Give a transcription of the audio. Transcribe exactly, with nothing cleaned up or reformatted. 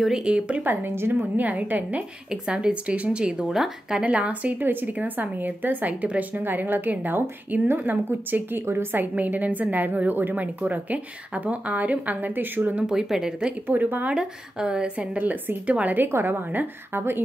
ഒരു ഏപ്രിൽ പതിനഞ്ചിന് മുന്നേ ആയിട്ട് തന്നെ എക്സാം രജിസ്ട്രേഷൻ ചെയ്തോളുക. കാരണം ലാസ്റ്റ് ഡേറ്റ് വെച്ചിരിക്കുന്ന സമയത്ത് സൈറ്റ് പ്രശ്നവും കാര്യങ്ങളൊക്കെ ഉണ്ടാവും. ഇന്നും നമുക്ക് ഉച്ചയ്ക്ക് ഒരു സൈറ്റ് മെയിന്റനൻസ് ഉണ്ടായിരുന്നു ഒരു ഒരു മണിക്കൂറൊക്കെ. അപ്പോൾ ആരും അങ്ങനത്തെ ഇഷ്യൂലൊന്നും പോയി പെടരുത്. ഇപ്പോൾ ഒരുപാട് സെൻറ്ററിൽ സീറ്റ് വളരെ കുറവാണ്. അപ്പോൾ.